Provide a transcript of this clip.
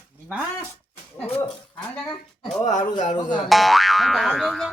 વાહ. ઓ, હા કાકા. ઓ, સારું સારું છે. ચાલો.